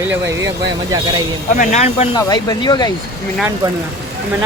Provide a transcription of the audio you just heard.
એટલે ભાઈ, વિવેકભાઈ મજા કરાવી એમ. અમે નાનપણના ભાઈ બંધીઓ ગાઈસ, અમે નાનપણના અમે.